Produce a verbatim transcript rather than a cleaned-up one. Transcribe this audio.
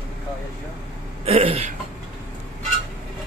Kaya siya.